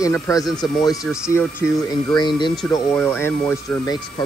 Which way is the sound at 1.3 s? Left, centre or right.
Centre.